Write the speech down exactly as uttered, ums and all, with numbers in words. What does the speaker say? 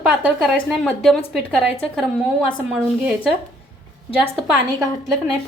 पातळ करायचं नाही, मध्यमच पीठ करायचं, खरं मऊ असं मळून घ्यायचं. जास्त पाणी घातलं की नाही.